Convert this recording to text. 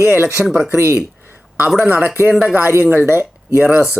Election പ്രക്രിയയിൽ അവിടെ നടക്കേണ്ട കാര്യങ്ങളുടെ എറേഴ്സ്.